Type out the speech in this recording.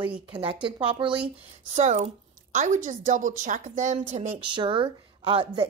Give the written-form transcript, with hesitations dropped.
Connected properly. So I would just double check them to make sure that